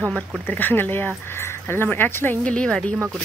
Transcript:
Homework கொடுத்துருக்காங்க இல்லையா, அதெல்லாம் ஆக்சுவலாக இங்கே லீவ் அதிகமாக.